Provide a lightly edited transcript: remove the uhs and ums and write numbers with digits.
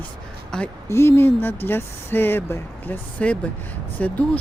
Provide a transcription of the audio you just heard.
А именно для себе. Для себе. Це дуже.